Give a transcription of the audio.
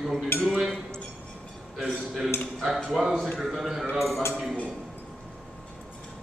Continúe el actual secretario general Ban Ki-moon.